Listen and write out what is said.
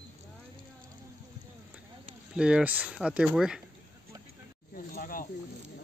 Players आते हुए।